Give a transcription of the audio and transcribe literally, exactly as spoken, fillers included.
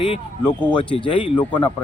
લોકો વચ્ચે જઈ લોકોના.